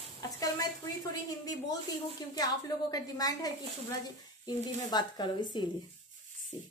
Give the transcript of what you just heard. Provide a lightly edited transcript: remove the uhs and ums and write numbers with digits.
आजकल मैं थोड़ी थोड़ी हिंदी बोलती हूँ क्योंकि आप लोगों का डिमांड है कि शुभ्रा जी हिंदी में बात करो, इसीलिए।